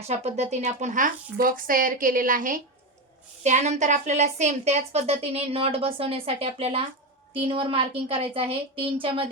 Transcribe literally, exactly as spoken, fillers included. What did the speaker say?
अशा पद्धतीने आपण हा बॉक्स तयार केलेला आहे. त्यानंतर आपल्याला सेम त्याच पद्धतीने नॉट बसवण्यासाठी आपल्याला तीनवर मार्किंग करायचं आहे. तीनच्या मध्ये.